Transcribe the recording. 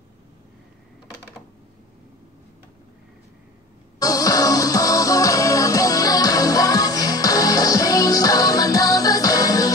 Over it, I've been there and back. Changed all my numbers and.